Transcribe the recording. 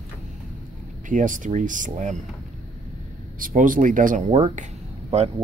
PS3 Slim. Supposedly doesn't work, but